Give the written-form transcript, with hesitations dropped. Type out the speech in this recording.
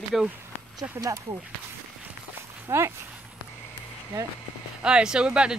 To go jump in that pool. Alright? Yeah. Alright, so we're about to